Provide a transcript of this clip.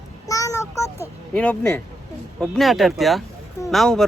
ನಾನು ಒಕ್ಕೋತೆ. ನೀನು ಒಬ್ನೇ ಒಬ್ನೇ ಆಟ ಆಡ್ತೀಯಾ? ನಾವು.